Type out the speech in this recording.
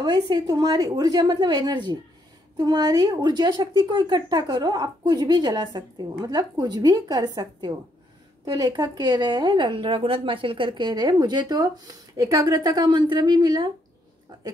वैसे तुम्हारी ऊर्जा मतलब एनर्जी, तुम्हारी ऊर्जा शक्ति को इकट्ठा करो, आप कुछ भी जला सकते हो, मतलब कुछ भी कर सकते हो। तो लेखक कह रहे हैं, रघुनाथ माशेलकर कह रहे हैं, मुझे तो एकाग्रता का मंत्र भी मिला।